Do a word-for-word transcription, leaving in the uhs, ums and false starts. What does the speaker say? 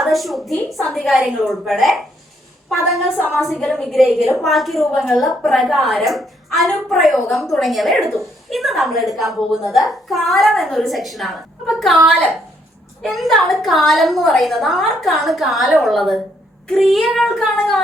പദശുദ്ധി, സന്ധികാര്യങ്ങൾ ഉൾപ്പെടെ, പദങ്ങൾ സമാസിക്കലും വിഗ്രഹിക്കലും, വാക്യരൂപങ്ങളിലെ പ്രകാരം, അനുപ്രയോഗം തുടങ്ങിയവ എടുത്തു. ഇന്ന് നമ്മൾ എടുക്കാൻ പോകുന്നത് കാലം എന്നൊരു സെക്ഷനാണ്. അപ്പൊ കാലം എന്താണ്? കാലം എന്ന് പറയുന്നത് ആർക്കാണ് കാലം ഉള്ളത്? ക്രിയകൾക്കാണ്.